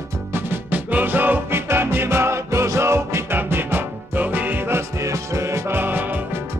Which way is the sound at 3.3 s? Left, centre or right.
Right.